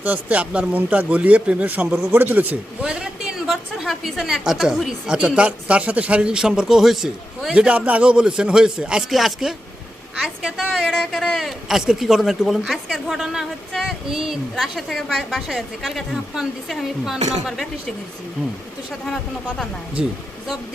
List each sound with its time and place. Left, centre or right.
0.0 s a man's voice: right
2.8 s a sound: centre
3.3 s a sound: centre
4.2 s speech: centre
5.0 s a man's voice: centre
7.5 s a man's voice: right; by 9.6 s centre
10.7 s a woman's voice: centre
19.0 s a woman's voice: centre
20.0 s speech: centre